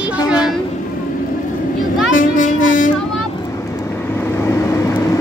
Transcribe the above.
You guys are.